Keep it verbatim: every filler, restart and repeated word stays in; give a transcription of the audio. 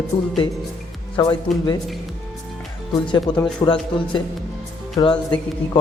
তুলতে সবাই তুলবে, তুলছে। প্রথমে সুরাজ তুলছে, সুরাজ দেখি কি করে।